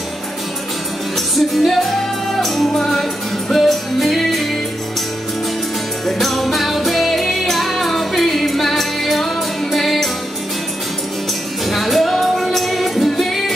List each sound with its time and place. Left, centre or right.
1.1 s music: centre
6.0 s music: centre
11.6 s music: centre